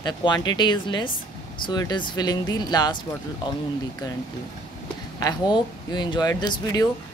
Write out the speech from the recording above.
The quantity is less, so it is filling the last bottle only currently. I hope you enjoyed this video.